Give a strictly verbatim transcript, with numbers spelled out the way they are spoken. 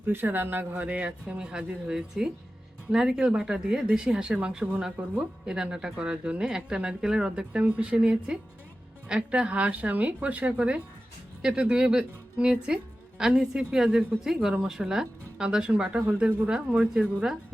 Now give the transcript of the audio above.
পিসা রান্নাঘরে আজকে আমি হাজির হয়েছি। নারিকেল বাটা দিয়ে দেশি হাঁসের মাংস ভুনা করব। এই রান্নাটা করার জন্য একটা নারকেলের অর্ধেকটা আমি পিষে নিয়েছি, একটা হাঁস আমি পরিষ্কার করে কেটে ধুয়ে নিয়েছি, আর নিয়েছি পেঁয়াজের কুচি, গরম মশলা, আদা রসুন বাটা, হলুদের গুঁড়া, মরিচের গুঁড়া।